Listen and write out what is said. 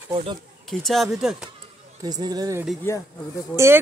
Photo खींचा अभी तक, खींचने के लिए रेडी किया अभी तक।